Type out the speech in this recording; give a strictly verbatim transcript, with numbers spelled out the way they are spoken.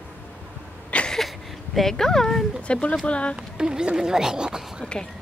They're gone. Say bula bula. Okay.